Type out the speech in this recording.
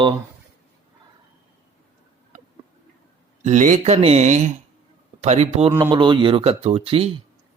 లేకనే పరిపూర్ణములో ఎరుక తోచి.